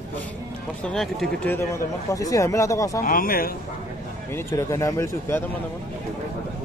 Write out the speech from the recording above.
Posturnya gede-gede teman-teman. Posisi hamil atau kosong? Hamil. Ini juragan hamil juga teman-teman.